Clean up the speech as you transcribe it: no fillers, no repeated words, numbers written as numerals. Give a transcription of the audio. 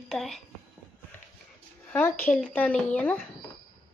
है। हाँ, खेलता नहीं है ना।